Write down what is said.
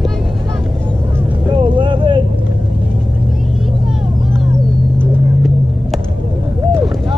Go 11.